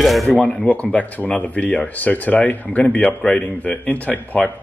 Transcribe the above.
G'day everyone and welcome back to another video. So today I'm going to be upgrading the intake pipe